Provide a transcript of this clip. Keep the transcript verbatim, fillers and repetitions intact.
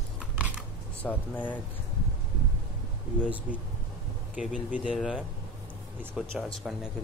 साथ में एक U S B cable भी दे रहा है इसको चार्ज करने के लिए।